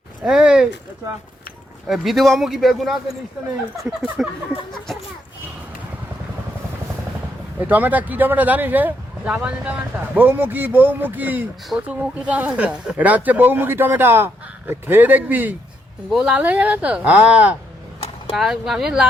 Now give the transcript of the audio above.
এই বিধবামুখী বেগুন আছে নিশ্চয় নেই। এই টমেটো কি টমেটো জানিস? এ? জাপানি টমেটো। বৌমুখী, বৌমুখী। কচুমুখী টমেটো। এটা হচ্ছে বৌমুখী টমেটো, খেয়ে দেখবি। বউ লাল হয়ে যাবে তো? হ্যাঁ। আমি লাল।